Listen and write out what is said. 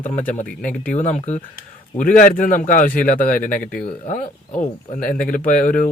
വെച്ചാൽ മതി. നെഗറ്റീവ് നമുക്ക് ഒരു കാര്യത്തിനും നമുക്ക് ആവശ്യമില്ലാത്ത കാര്യം നെഗറ്റീവ്. എന്തെങ്കിലും ഇപ്പോൾ ഒരു